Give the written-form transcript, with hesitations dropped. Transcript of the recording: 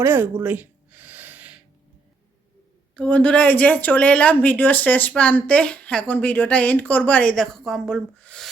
ওইগুলোই। তো বন্ধুরা, এই যে চলে এলাম ভিডিও শেষ প্রান্তে, এখন ভিডিওটা এন্ড করবো। আর এই দেখো কম্বল।